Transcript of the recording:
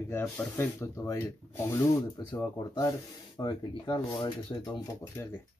Quedar perfecto, esto va a ir con glue, después se va a cortar, va a haber que lijarlo, va a haber que hacer todo un poco, o sea que.